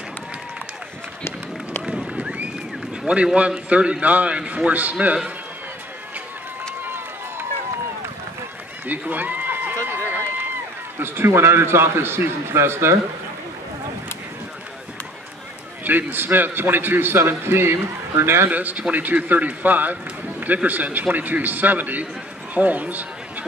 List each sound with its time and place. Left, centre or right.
1.9 s run: centre
3.3 s a man's voice: right
6.8 s run: right
8.8 s a sound: right
11.0 s a man's voice: right
15.8 s a man's voice: right
18.5 s a man's voice: right